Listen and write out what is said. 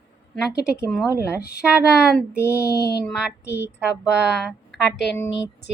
নাকিটা কি ময়লা, সারাদিন মাটি খাবা, খাটের নিচে।